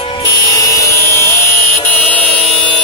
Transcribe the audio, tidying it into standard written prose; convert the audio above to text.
(no speech)